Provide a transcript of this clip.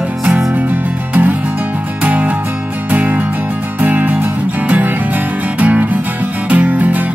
(no speech)